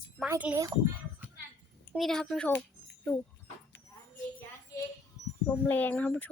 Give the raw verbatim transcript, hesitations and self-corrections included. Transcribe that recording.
มาอีกแล้ว นี่นะครับท่านผู้ชมดู ลมแรงนะครับท่านผู้ชม